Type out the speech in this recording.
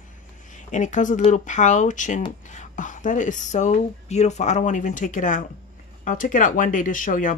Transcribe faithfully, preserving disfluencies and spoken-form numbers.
And it comes with a little pouch, and oh, that is so beautiful. I don't want to even take it out. I'll take it out one day to show y'all.